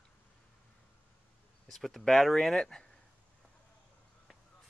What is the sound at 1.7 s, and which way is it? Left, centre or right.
Speech, centre.